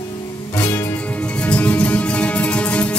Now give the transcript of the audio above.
(no speech)